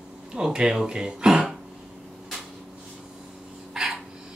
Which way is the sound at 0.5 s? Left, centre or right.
Centre.